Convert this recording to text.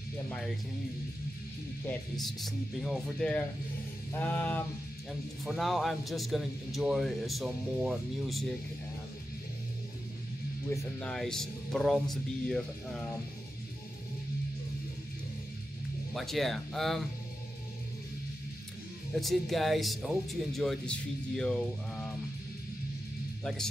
Yeah, my kitty cat is sleeping over there. And for now, I'm just gonna enjoy some more music with a nice Brandbier. But yeah, that's it, guys. I hope you enjoyed this video. Like I